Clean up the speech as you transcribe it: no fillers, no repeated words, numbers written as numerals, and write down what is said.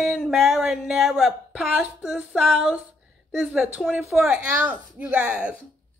Marinara pasta sauce. This is a 24 ounce, you guys.